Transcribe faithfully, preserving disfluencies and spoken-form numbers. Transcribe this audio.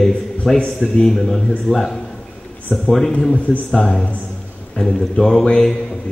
Placed the demon on his lap, supporting him with his thighs, and in the doorway of the